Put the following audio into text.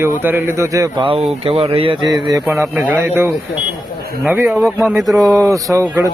ઉતારી લીધો છે. ભાવ કેવા રહ્યા છે એ પણ આપને જણાવી દઉં. નવી આવકમાં મિત્રો સૌ ખેડૂત.